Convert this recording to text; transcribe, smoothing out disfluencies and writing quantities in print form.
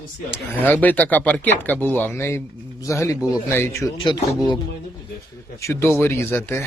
Якби така паркетка була, в неї взагалі було б нею чітко було б чудово різати.